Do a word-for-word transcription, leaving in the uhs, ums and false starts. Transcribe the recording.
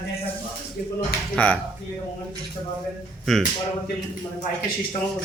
যে কোনো হ্যাঁ। আপনি মোবাইল করতে পারবেন। হুম। পরবর্তী মানে বাইকের সিস্টেমও।